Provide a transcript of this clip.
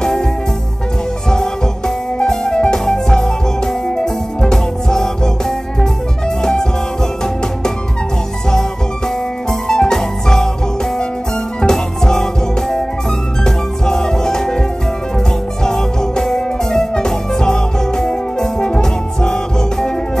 Sabo, Sabo, Sabo, Sabo, Sabo, Sabo, Sabo, Sabo.